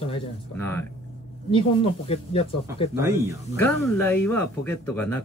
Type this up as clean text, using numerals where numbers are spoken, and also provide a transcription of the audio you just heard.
トないじゃないですか。ない。日本のポケットやつはポケットないんや。元来はポケットがな。